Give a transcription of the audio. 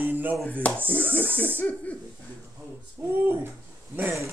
Know this. Ooh, man.